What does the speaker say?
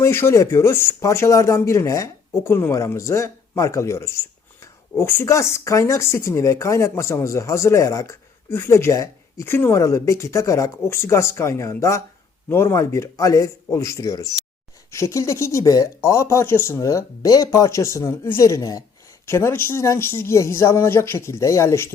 Şöyle yapıyoruz. Parçalardan birine okul numaramızı markalıyoruz. Oksigaz kaynak setini ve kaynak masamızı hazırlayarak üflece 2 numaralı beki takarak oksigaz kaynağında normal bir alev oluşturuyoruz. Şekildeki gibi A parçasını B parçasının üzerine kenarı çizilen çizgiye hizalanacak şekilde yerleştiriyoruz.